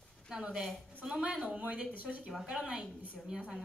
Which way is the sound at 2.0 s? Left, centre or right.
Right.